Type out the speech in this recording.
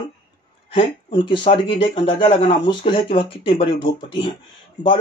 हैं। उनकी सादगी देख अंदाजा लगाना मुश्किल है कि वह कितने बड़े उद्योगपति हैं।